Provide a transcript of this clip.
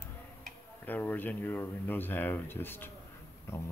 Whatever version your Windows have, just download.